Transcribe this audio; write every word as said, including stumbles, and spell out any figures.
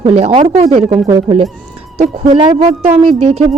খোলে, অর্কও তো এরকম করে খোলে। তো খোলার পর তো আমি দেখে।